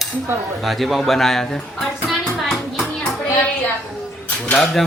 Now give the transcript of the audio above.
ભાજી પાઉં બનાવ્યા છે. અર્ચનાની વાનગીની આપણે ગુલાબજાંબુ.